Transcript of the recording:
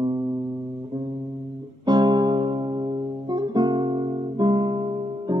(no speech)